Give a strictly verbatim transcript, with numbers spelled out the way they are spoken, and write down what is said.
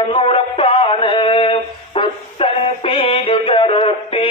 ഉറപ്പാണ്. പുത്തൻ പീടിക റോട്ടി.